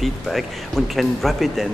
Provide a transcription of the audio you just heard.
Feedback und can Rapid.